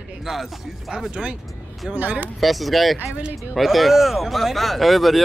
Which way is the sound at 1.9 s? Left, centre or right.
Right.